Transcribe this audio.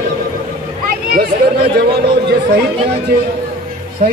લશ્કરના જવાનો જે શહીદ થયા છે.